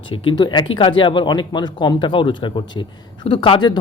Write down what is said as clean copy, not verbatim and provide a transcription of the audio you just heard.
কিন্তু একই কাজে আবার অনেক মানুষ কম টাকাও রোজগার করছে। শুধু কাজের।